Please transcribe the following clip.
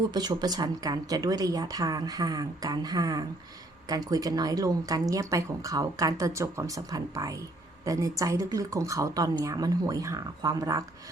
ดประชดประชันกันจะด้วยระยะทางห่าง การห่าง การคุยกันน้อยลง การเงียบไปของเขา การตัดจบความสัมพันธ์ไป แต่ในใจลึกๆของเขาตอนนี้มันโหยหาความรัก